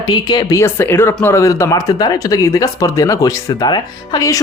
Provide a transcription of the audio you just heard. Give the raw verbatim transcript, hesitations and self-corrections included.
ಟೀಕೆ B S ಯಡಿಯೂರಪ್ಪನವರ ವಿರುದ್ಧ ಮಾಡ್ತಿದ್ದಾರೆ. ಜೊತೆಗೆ ಇದೀಗ ಸ್ಪರ್ಧೆಯನ್ನು ಘೋಷಿಸಿದ್ದಾರೆ. ಹಾಗೆ.